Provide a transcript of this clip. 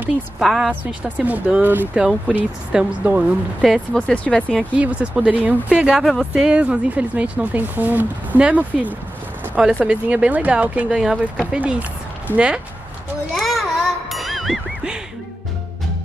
Tem espaço, a gente tá se mudando, então por isso estamos doando. Até se vocês estivessem aqui, vocês poderiam pegar pra vocês, mas infelizmente não tem como. Né, meu filho? Olha, essa mesinha é bem legal, quem ganhar vai ficar feliz, né? Olá!